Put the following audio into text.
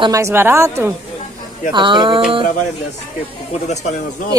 É mais barato? E a Tati falou que eu comprar várias dessas, porque por conta das panelas novas.